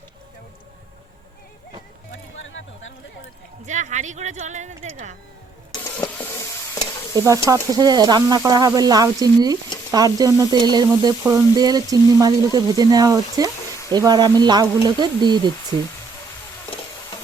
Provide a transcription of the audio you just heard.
যা হাড়ি করে জল এনে দেখা। এবার সব শেষে রান্না করা হবে লাউ চিংড়ি। তার জন্য তেলের মধ্যে ফোড়ন দিয়ে চিংড়ি মাছগুলোকে ভেজে নেওয়া হচ্ছে। এবার আমি লাউগুলোকে দিয়ে দিচ্ছি।